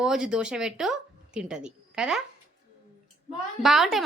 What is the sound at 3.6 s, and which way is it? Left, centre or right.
Speech, centre.